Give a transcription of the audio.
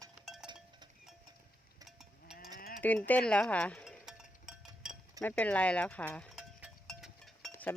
ตื่นเต้นแล้วค่ะ ไม่เป็นไรแล้วค่ะ